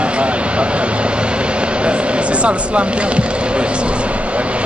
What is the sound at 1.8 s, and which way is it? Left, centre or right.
Basketball bounce, right.